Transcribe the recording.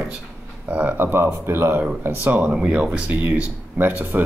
Above, below, and so on. And we obviously use metaphors.